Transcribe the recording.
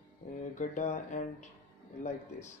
Gadda and like this.